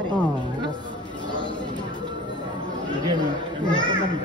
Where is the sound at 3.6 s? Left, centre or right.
Centre.